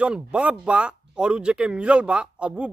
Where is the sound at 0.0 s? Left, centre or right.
Right.